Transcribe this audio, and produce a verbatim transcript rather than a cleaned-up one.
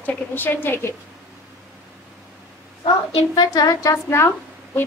Technician take it. So inverter just now we